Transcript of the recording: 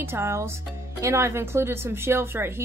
Tiles, and I've included some shelves right here.